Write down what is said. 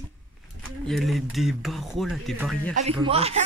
Il y a des barreaux là, des barrières. Avec moi.